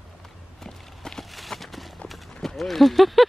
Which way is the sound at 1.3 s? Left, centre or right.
Centre.